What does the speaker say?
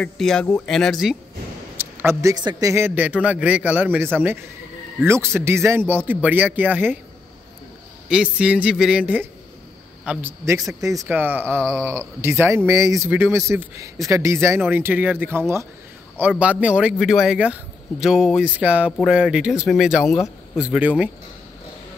Tiago energy आप देख सकते हैं, Daytona grey colour मेरे सामने, लुक्स डिज़ाइन बहुत ही बढ़िया किया है। ये CNG variant है, आप देख सकते हैं इसका डिज़ाइन। मैं इस वीडियो में सिर्फ इसका डिज़ाइन और इंटीरियर दिखाऊंगा और बाद में और एक वीडियो आएगा जो इसका पूरा डिटेल्स में मैं जाऊंगा उस वीडियो में।